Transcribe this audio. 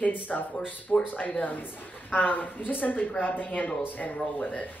Kids stuff or sports items. You just simply grab the handles and roll with it.